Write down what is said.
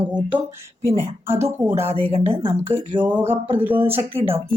കൂട്ടും. പിന്നെ അതുകൂടാതെ കണ്ട് നമുക്ക് രോഗപ്രതിരോധ ശക്തി ഉണ്ടാവും.